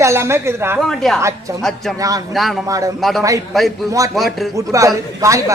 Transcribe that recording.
எல்லாமே இருக்குதுடா. போங்கட்டியா? அச்சம், அச்சம், ஞானம், ஞானம், மடம், மடம், pipe, pipe, motor, motor, football, volleyball.